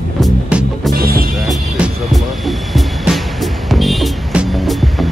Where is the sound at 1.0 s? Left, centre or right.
Right.